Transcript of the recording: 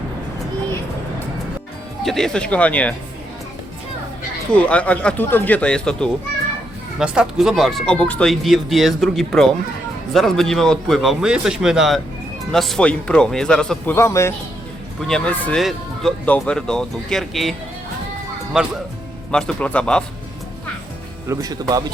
Gdzie ty jesteś, kochanie? Tu, a tu to gdzie to jest to tu? Na statku, zobacz, obok stoi DFDS, drugi prom. Zaraz będziemy odpływał. My jesteśmy na swoim promie, zaraz odpływamy. Płyniemy z Dover do Dunkierki. Masz tu plac zabaw? Tak. Lubisz się tu bawić?